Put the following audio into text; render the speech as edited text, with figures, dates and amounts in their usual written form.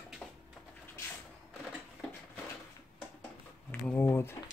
Вот.